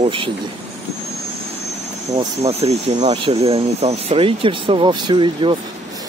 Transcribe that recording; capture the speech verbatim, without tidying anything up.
Площади. Вот смотрите, начали они там строительство вовсю идет.